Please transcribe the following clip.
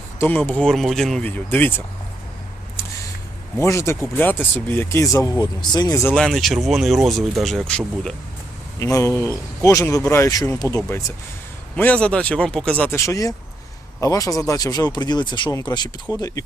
То ми обговоримо в отдельному відео. Дивіться. Можете купляти собі який завгодно. Синій, зелений, червоний, розовий, навіть якщо буде. Ну, кожен вибирає, що йому подобається. Моя задача вам показати, що є, а ваша задача вже оприділитися, що вам краще підходить і